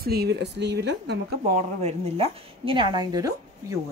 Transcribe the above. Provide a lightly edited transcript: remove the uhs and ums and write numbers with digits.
സ്ലീവിൽ നമുക്ക് ബോർഡർ വരുന്നില്ല. ഇങ്ങനെയാണ് അതിന്റെ ഒരു വ്യൂ.